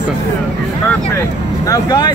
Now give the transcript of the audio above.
Perfect. Now, guys.